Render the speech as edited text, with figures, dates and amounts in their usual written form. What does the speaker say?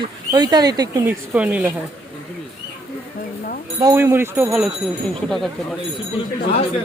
ওইটার এটা একটু মিক্স করে নিলে হয়, বা ওই মরিচটাও ভালো ছিল 300 টাকার জন্য।